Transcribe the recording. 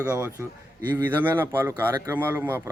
కావచ్చు, ఈ విధమైన పలు కార్యక్రమాలు మా.